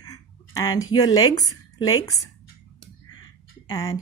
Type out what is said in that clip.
And your legs, and.